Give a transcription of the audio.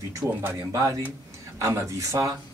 Vituo mbalimbali ama vifaa.